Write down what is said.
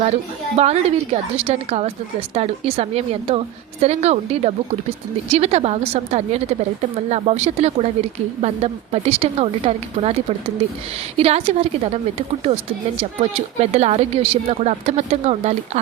వారు భానుడు వీరికి అదృష్టాన్ని కావాల్సినంత తెస్తాడు. ఈ సమయం ఎంతో స్థిరంగా ఉండి డబ్బు కురిపిస్తుంది. జీవిత భాగస్వామితో అన్యోన్యత పెరగటం వలన భవిష్యత్తులో కూడా వీరికి బంధం పటిష్టంగా ఉండటానికి పునాది పడుతుంది. ఈ రాశి వారికి ధనం వెతుక్కుంటూ వస్తుందని చెప్పొచ్చు. పెద్దల ఆరోగ్య విషయంలో కూడా అప్రమత్తంగా ఉండాలి.